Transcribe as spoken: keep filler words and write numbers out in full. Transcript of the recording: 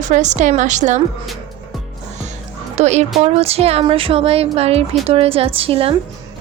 First time আসলাম। তো এরপর হচ্ছে আমরা সবাই বাড়ির ভিতরে যাচ্ছিলাম।